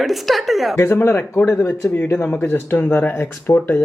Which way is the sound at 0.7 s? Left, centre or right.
Left.